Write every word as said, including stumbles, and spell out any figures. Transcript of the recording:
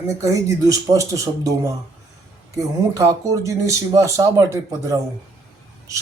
અને કહી દીધું સ્પષ્ટ શબ્દોમાં કે હું ઠાકોરજીની સેવા શા માટે પધરાવું?